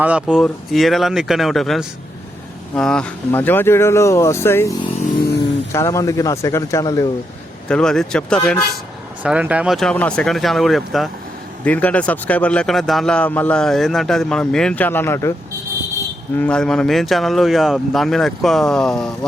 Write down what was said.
మాదాపూర్ ఈ ఏరియాలన్నీ ఇక్కడనే ఉంటాయి ఫ్రెండ్స్. మంచి మంచి వీడియోలు వస్తాయి. చాలామందికి నా సెకండ్ ఛానల్ తెలియదు, చెప్తా ఫ్రెండ్స్. సడన్ టైం వచ్చినప్పుడు నా సెకండ్ ఛానల్ కూడా చెప్తా. దీనికంటే సబ్స్క్రైబర్ లేకనే దాంట్లో మళ్ళీ ఏంటంటే అది మన మెయిన్ ఛానల్ అన్నట్టు. అది మన మెయిన్ ఛానల్, ఇక దాని మీద ఎక్కువ.